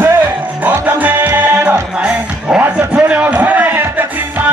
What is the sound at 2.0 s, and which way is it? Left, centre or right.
Music, centre.